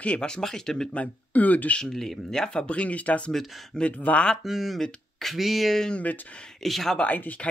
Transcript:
Okay, was mache ich denn mit meinem irdischen Leben? Ja, verbringe ich das mit Warten, mit Quälen, mit ich habe eigentlich